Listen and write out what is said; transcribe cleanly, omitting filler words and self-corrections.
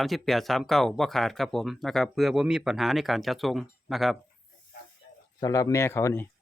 38 39บ่ขาดครับผมนะครับ เพื่อบ่มีปัญหาในการจัดส่งนะครับ สำหรับแม่เขานี่